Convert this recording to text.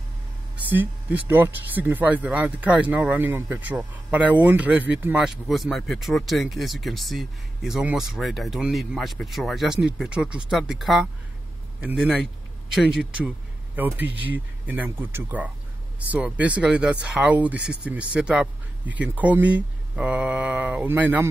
See, this dot signifies that the car is now running on petrol, but I won't rev it much because my petrol tank, as you can see, is almost red. I don't need much petrol. I just need petrol to start the car, and then I change it to LPG and I'm good to go. So basically that's how the system is set up. You can call me on my number.